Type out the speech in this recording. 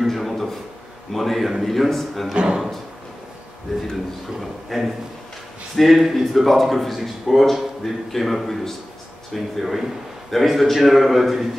Amount of money and millions, and they didn't discover anything. Still, it's the particle physics approach. They came up with the string theory. There is the general relativity.